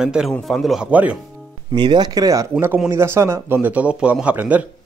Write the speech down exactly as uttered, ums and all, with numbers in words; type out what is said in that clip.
Eres un fan de los acuarios. Mi idea es crear una comunidad sana donde todos podamos aprender.